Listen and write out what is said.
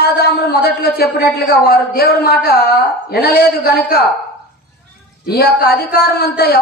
ఆదాములు మొదట్లో చెప్పినట్లుగా వారు దేవుడి మాట వినలేదు గనుక ఈ యొక్క అధికారం అంతా.